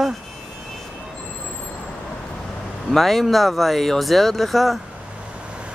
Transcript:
מה עם נאוה, היא עוזרת לך?